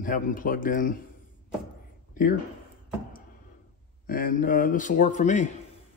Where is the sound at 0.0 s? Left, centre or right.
Left.